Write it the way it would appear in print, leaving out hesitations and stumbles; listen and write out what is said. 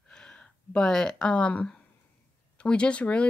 But we just really